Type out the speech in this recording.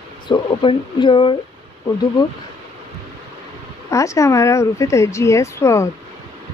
So open your Urdu book. आज का हमारा हुरूफ़ तहज्जी है स्वाद।